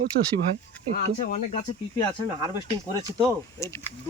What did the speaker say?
চাষি ভাই একটু। আছে, অনেক গাছে পিপি আছে না, হারভেস্টিং করেছি তো এই।